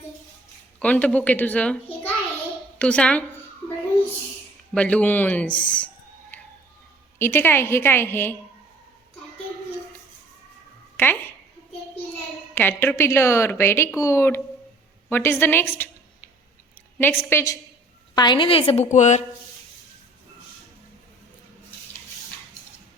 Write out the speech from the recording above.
कोणतं बुक आहे तुझं? तू सांग. बलून्स. इथे काय? हे काय? हे काय? Caterpillar. Very good. What is the next page? पाय नाही द्यायचं बुकवर.